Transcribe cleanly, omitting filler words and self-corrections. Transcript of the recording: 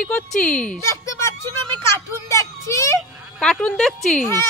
কি করছিস? দেখতে পাচ্ছি না, আমি কার্টুন দেখছি। কার্টুন দেখছিস?